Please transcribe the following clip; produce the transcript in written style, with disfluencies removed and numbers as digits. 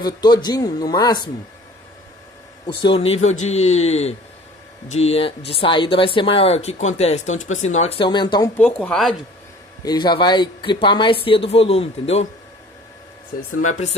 Todinho, no máximo, o seu nível de saída vai ser maior. O que acontece? Então, tipo assim, na hora que você aumentar um pouco o rádio, ele já vai clipar mais cedo o volume, entendeu? Você não vai precisar.